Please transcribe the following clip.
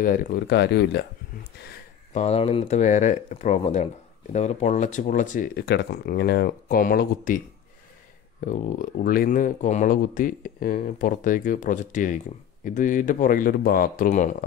കാര്യങ്ങൾ ഒരു കാര്യവുമില്ല. അപ്പോൾ അതാണ് ഇന്നത്തെ വേറെ പ്രോബ്ലം. ഇതേപോലെ പൊള്ളച്ച് പൊള്ളച്ച് കിടക്കും, ഇങ്ങനെ കൊമള കുത്തി ഉള്ളിൽ നിന്ന് കൊമള കുത്തി പുറത്തേക്ക് പ്രൊജക്റ്റ് ചെയ്തിരിക്കും. ഇതിന്റെ പുറകിലൊരു ബാത്റൂമാണ്.